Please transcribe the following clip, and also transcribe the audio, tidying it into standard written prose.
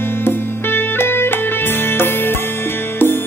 (no speech)